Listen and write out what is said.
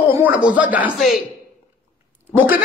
Omona boza danse, bokende.